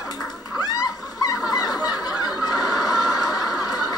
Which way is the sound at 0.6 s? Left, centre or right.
Left.